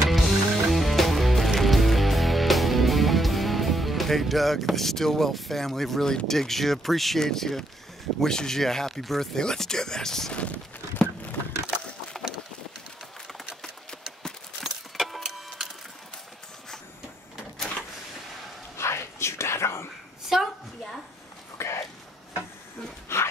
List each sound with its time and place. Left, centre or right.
0.1 s music: centre
6.2 s speech: centre
10.3 s a sound: left
12.1 s boat: centre
14.6 s keys jangling: centre
18.8 s whispering: left
20.3 s a sound: centre
21.5 s a sound: left
23.1 s dog: left